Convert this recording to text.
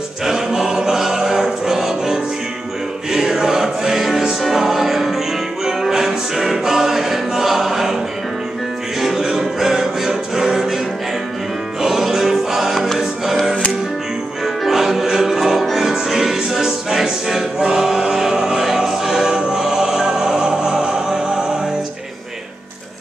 Tell him all about our troubles. He will hear our faintest cry, and he will answer by and by. When you feel a little prayer wheel turning, and you know a little fire is burning, you will find a little talk with Jesus makes it right. Makes it right. Amen.